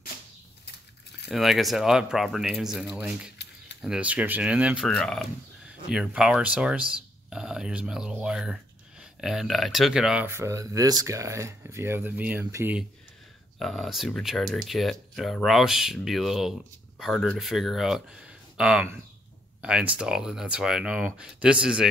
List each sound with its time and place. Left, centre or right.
1.3 s speech: centre
3.4 s keys jangling: left
3.8 s speech: centre
13.6 s speech: centre